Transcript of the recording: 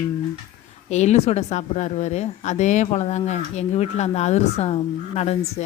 எள்ளு சூடை சாப்பிட்றாரு. அதே போல் தாங்க எங்கள் வீட்டில் அந்த அதிரசம் நடந்துச்சு.